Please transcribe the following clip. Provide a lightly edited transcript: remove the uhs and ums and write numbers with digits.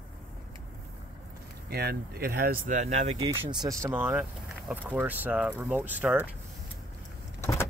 And it has the navigation system on it, of course, remote start.